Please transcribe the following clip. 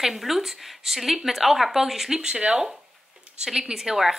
Geen bloed. Ze liep met al haar pootjes, liep ze wel. Ze liep niet heel erg.